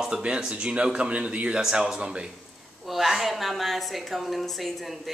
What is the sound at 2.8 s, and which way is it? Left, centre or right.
A woman's voice, centre.